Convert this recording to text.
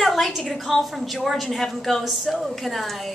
That like to get a call from George and have him go, so can I